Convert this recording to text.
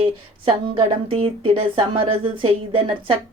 சங்கடம் தீர்த்திட சமரசு செய்தனர்.